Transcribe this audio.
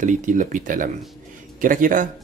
Teliti lebih dalam. Kira-kira